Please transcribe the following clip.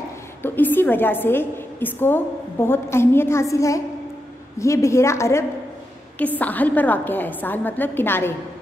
तो इसी वजह से इसको बहुत अहमियत हासिल है। ये बहरा अरब के साहल पर वाक़ है। साहल मतलब किनारे।